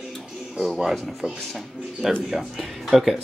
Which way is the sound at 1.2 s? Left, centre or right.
Centre.